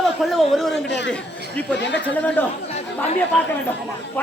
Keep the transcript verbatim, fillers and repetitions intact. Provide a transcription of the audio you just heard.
கொல்லவோ ஒருவரும் கிடையாது. இப்போது எங்க செல்ல வேண்டும்? தம்பியை பார்க்க வேண்டும்.